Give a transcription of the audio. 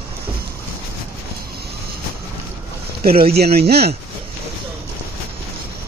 Pero hoy día no hay nada.